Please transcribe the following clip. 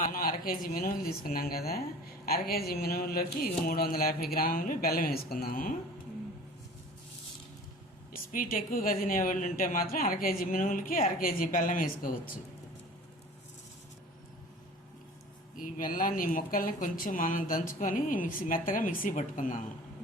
మనం అర కేజీ మినుములు తీసుకున్నాం కదా, అర కేజీ మినుముల్లోకి 350 గ్రాములు బెల్లం వేసుకుందాము. స్వీట్ ఎక్కువగా తినేవాళ్ళు ఉంటే మాత్రం అర కేజీ మినుములకి అర కేజీ బెల్లం వేసుకోవచ్చు. ఈ బెల్లాన్ని ముక్కల్ని కొంచెం మనం దంచుకొని మెత్తగా మిక్సీ పట్టుకుందాము.